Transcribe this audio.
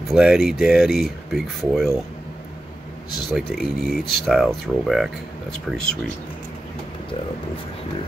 Vladdy Daddy, big foil. This is like the 88 style throwback. That's pretty sweet. Put that up over here.